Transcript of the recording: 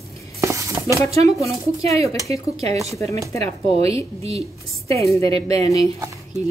Lo facciamo con un cucchiaio perché il cucchiaio ci permetterà poi di stendere bene.